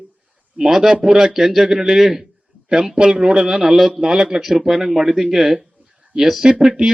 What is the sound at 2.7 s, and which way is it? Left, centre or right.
A man's voice, centre.